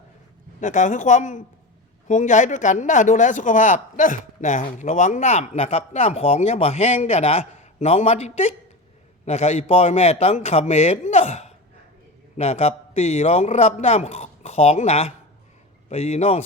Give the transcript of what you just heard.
นะครับ หื้อความห่วงใยตวยกั๋นนะ ดูแลสุขภาพเน่อ นะ ระวังน้ำนะครับ น้ำของยังบ่แห้งเนี่ยนะ นองมาติ๊กๆ นะครับ อี่ป้ออี่แม่ตังเขมรเน่อ นะครับ ตี้รองรับน้ำของนะ ปี้น้อง